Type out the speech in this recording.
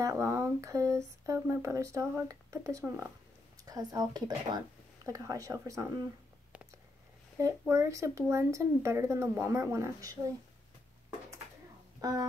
That long because of my brother's dog, but this one will, because I'll keep it blunt, like a high shelf or something. It works. It blends in better than the Walmart one, actually.